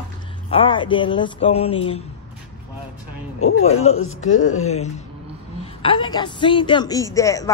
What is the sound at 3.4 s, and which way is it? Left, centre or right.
Speech, left.